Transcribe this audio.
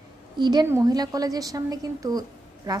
Eden মহিলা কলেজের সামনে কিন্তু।